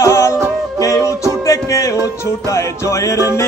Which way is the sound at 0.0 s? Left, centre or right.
Left.